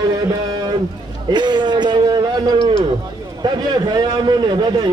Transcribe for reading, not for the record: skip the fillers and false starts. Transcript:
အင်္ဂလန်နိုင်ငံသားနှစ်ဦး သတ်ဖြတ်ခံရမှုနဲ့ပတ်သက်